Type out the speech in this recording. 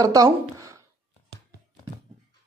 करता हूँ।